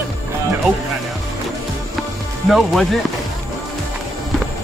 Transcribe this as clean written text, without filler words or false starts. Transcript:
No. No, it wasn't.